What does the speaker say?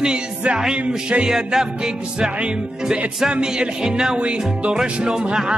זעים שידיו כגזעים, ואת סמי אלחינאווי דורש שלום העם.